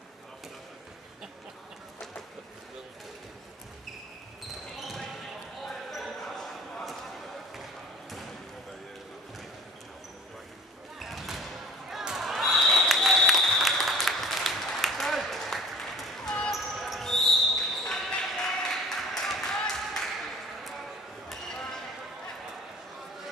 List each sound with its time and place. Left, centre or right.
4.7 s basketball bounce: centre
11.0 s basketball bounce: centre
11.9 s applause: centre
16.4 s basketball bounce: centre